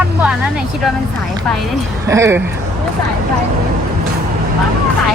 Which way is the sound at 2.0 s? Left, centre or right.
Centre.